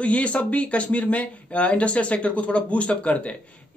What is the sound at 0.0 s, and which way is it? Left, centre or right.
Speech, left.